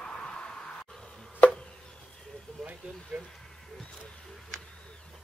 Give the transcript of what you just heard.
Come right in, Jim.